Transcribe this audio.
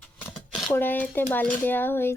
কড়াইতে বালি দেওয়া হয়েছে।